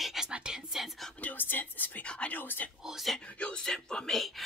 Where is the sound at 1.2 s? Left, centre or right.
Left.